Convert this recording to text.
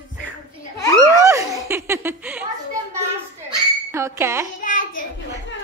Watch the master. Okay.